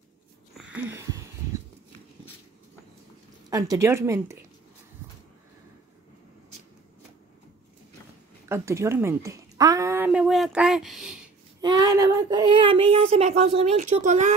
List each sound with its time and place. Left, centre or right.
0.6 s wheeze: centre
3.4 s a woman's voice: centre
8.5 s a woman's voice: centre
11.6 s speech: centre